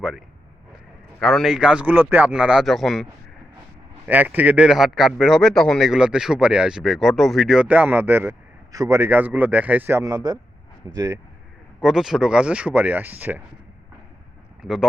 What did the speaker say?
সুপারি। কারণ এই গাছগুলোতে আপনারা যখন 1 থেকে 1.5 হাত কাঠ বের হবে তখন এগুলোতে সুপারি আসবে। গত ভিডিওতে আমাদের সুপারি গাছগুলো দেখাইছি আপনাদের যে কত ছোট গাছে সুপারি আসছে। তো।